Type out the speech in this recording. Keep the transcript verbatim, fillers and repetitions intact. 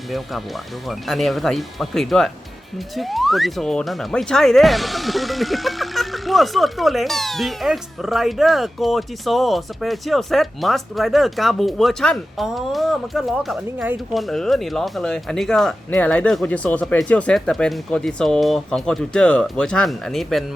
เบลกาบัวทุกคน อันนี้ภาษาอังกฤษด้วย มันชื่อโกจิโซนั่นเหรอไม่ใช่เด้ มันต้องดูตรงนี้ มั่วซั่วตัวเหลง ดี เอ็กซ์ Rider Gojiso Special Set Mask Rider กาบุเวอร์ชันอ๋อ มันก็ล้อกับอันนี้ไงทุกคน เออ นี่ล้อกันเลย อันนี้ก็เนี่ย Rider Gojiso Special Set แต่เป็นโกจิโซของโกจูเจอร์เวอร์ชันอันนี้เป็น